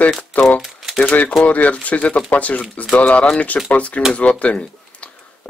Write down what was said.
To jeżeli kurier przyjdzie, to płacisz z dolarami czy polskimi złotymi.